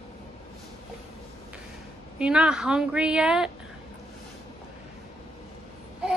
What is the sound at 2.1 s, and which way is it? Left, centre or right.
A woman's voice, centre.